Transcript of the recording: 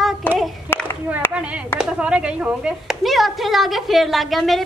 کے۔ فیر کی ہویا بھینے؟ فیر تاں سارے گئی ہووو گے۔ نہیں، اوتھے جا کے فیر لگ گیا میرے۔